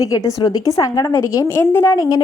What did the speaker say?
ഇത് കേട്ട് ശ്രുതിക്ക് സങ്കടം വരികയും എന്തിനാണ് ഇങ്ങനെ